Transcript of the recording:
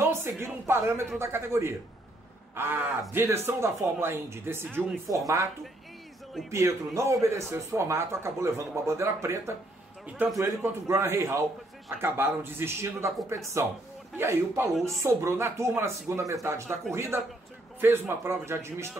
Não seguiram um parâmetro da categoria. A direção da Fórmula Indy decidiu um formato, o Pietro não obedeceu esse formato, acabou levando uma bandeira preta e tanto ele quanto o Graham Rahal acabaram desistindo da competição. E aí o Palou sobrou na turma na segunda metade da corrida, fez uma prova de administração.